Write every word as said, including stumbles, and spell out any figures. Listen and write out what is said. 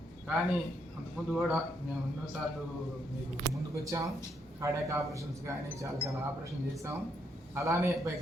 కానీ అంతకుముందు కూడా మేము ఎన్నోసార్లు మీకు ముందుకు వచ్చాము. కార్డియాక్ ఆపరేషన్స్ కానీ చాలా చాలా ఆపరేషన్ చేసాము. అలానే బై.